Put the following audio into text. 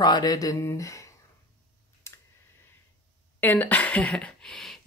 Prodded and